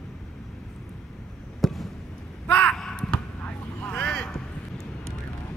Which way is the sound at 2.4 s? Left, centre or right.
Left.